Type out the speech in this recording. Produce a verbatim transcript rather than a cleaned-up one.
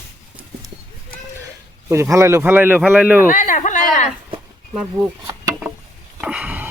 ওই যে ফালাইলো ফালাইলো ফালাইলো। ফালাই না, ফালাই না। মারবো।